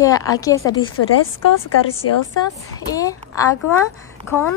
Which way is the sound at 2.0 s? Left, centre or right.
Left.